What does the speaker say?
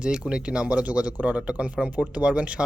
যে কোনো একটি নাম্বারে যোগাযোগ করে অর্ডারটা কনফার্ম করতে পারবেন।